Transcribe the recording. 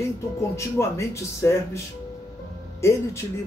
Quem tu continuamente serves, ele te